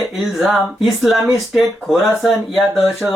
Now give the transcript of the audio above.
इल्झाम इस्लामी स्टेट खोरासन या दहशतवादी.